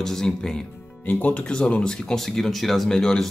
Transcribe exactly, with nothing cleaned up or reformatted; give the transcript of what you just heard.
Desempenho. Enquanto que os alunos que conseguiram tirar as melhores